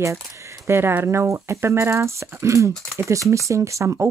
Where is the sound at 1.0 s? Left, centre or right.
Right.